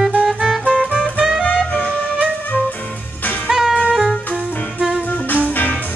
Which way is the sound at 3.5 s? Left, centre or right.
Centre.